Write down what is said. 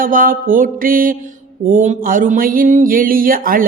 போற்றி. ஓம் அருமையின் எளிய.